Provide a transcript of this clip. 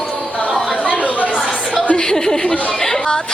아,